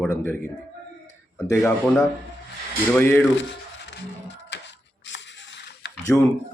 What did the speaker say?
ఇవ్వడం జరిగింది. అంతేకాకుండా 27 జూన్.